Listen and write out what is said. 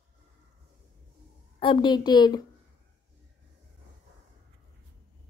Updated.